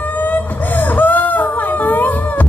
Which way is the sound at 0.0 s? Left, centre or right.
Left.